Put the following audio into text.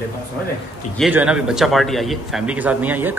लेता हूँ, समझ रहे? तो ये जो है ना अभी बच्चा पार्टी आई है, फैमिली के साथ नहीं आई है।